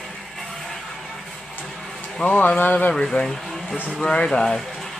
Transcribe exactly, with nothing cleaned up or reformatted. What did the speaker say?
Well, I'm out of everything. This is where I die.